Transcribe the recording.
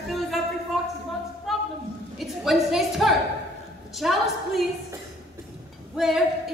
Billy Guppy Fox Fox problem. It's Wednesday's turn. The chalice, please. Where